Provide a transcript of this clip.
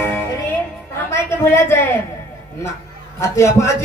रे हम माई के भुला जाए। ना आ ते अपन।